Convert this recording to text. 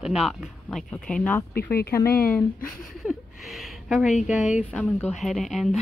The knock. Like, okay, knock before you come in. Alright, you guys, I'm gonna go ahead and end.